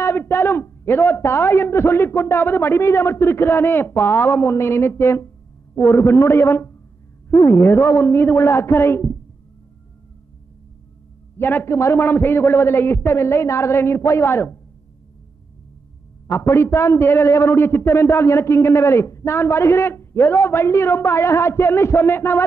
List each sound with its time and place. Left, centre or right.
0.0 s a man's voice: left
11.3 s a man's voice: left
16.3 s a man's voice: left